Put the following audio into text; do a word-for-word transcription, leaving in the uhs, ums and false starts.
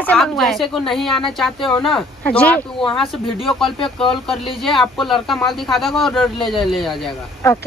आप जैसे को नहीं आना चाहते हो ना, तो आप वहाँ से वीडियो कॉल पे कॉल कर लीजिए, आपको लड़का माल दिखा देगा और ले जा ले आ जाएगा। ओके।